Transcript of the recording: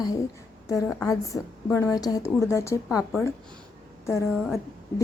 आहे. तर आज बनवायचे आहेत उडदाचे पापड. तर.